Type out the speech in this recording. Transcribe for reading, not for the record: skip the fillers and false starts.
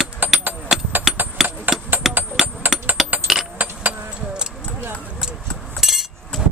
Ik heb hier wel maar ja.